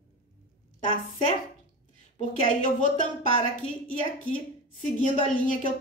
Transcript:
Tá certo? Porque aí eu vou tampar aqui e aqui, seguindo a linha que eu